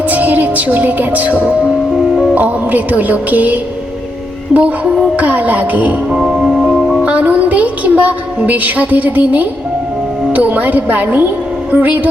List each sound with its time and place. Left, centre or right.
0.1 s music: right
6.1 s music: centre
7.0 s a woman's voice: right
10.3 s music: right